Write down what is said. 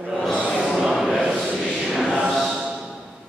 Prosi nobis.